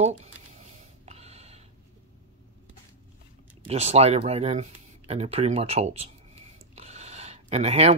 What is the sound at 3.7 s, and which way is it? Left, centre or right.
Speech, right.